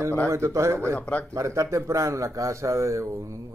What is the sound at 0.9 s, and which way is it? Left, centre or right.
Speech, centre.